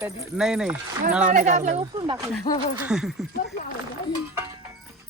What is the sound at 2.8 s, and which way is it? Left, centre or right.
Speech, centre.